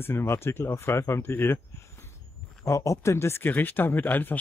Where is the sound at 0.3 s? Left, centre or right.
Left.